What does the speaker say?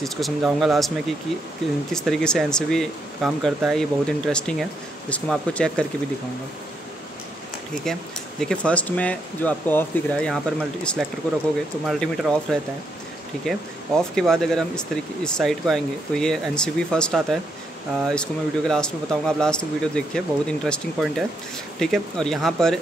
चीज़ को समझाऊंगा लास्ट में कि किस तरीके से NCB काम करता है। ये बहुत इंटरेस्टिंग है, इसको मैं आपको चेक करके भी दिखाऊंगा, ठीक है। देखिए फर्स्ट में जो आपको ऑफ दिख रहा है, यहाँ पर मल्टी सिलेक्टर को रखोगे तो मल्टीमीटर ऑफ रहता है, ठीक है। ऑफ के बाद अगर हम इस तरीके इस साइड को आएंगे तो ये NCB first आता है। इसको मैं वीडियो के लास्ट में बताऊंगा, आप लास्ट तक वीडियो देखिए, बहुत इंटरेस्टिंग पॉइंट है, ठीक है। और यहाँ पर